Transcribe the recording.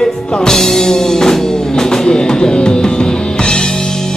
Its bones. Yeah, it does.